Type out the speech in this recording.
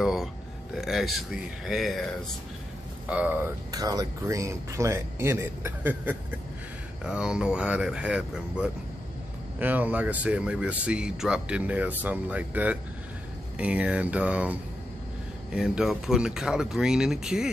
That actually has a collard green plant in it. I don't know how that happened, but you know, like I said, maybe a seed dropped in there or something like that, and end up putting the collard green in the keg.